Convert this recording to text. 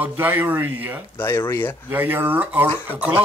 Diarrhea. Diarrhea. Diarrhea.